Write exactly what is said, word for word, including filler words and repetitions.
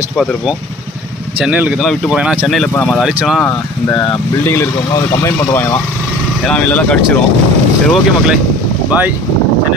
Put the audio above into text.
பார்த்துருப்போம். சென்னையில் இருக்கிறதெல்லாம் விட்டு போகிறோம். ஏன்னா சென்னையில் இப்போ நம்ம அதை அழிச்சோன்னா இந்த பில்டிங்கில் இருக்கவங்க வந்து கம்ப்ளைண்ட் பண்ணுவாங்க தான், ஏன்னா அவங்களெல்லாம் கடிச்சிரும். சரி ஓகே மக்களே, பாய். சென்னை.